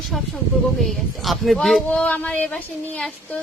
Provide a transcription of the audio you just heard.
সব সম্পর্ক হয়ে গেছে। আপনি ও আমার এ বাসে নিয়ে আসতো।